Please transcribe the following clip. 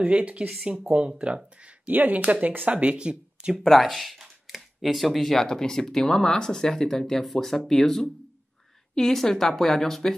Do jeito que se encontra. E a gente já tem que saber que, de praxe, esse objeto, a princípio, tem uma massa, certo? Então ele tem a força-peso. E se ele está apoiado em uma superfície,